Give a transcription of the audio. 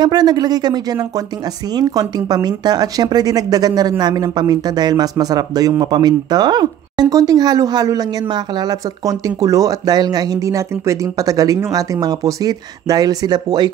Siyempre naglagay kami dyan ng konting asin, konting paminta at syempre dinagdagan na rin namin ng paminta dahil mas masarap daw yung mapaminta. And konting halo-halo lang yan mga kalalabs at konting kulo, at dahil nga hindi natin pwedeng patagalin yung ating mga pusit dahil sila po ay